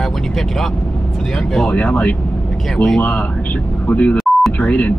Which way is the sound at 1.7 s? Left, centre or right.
Left.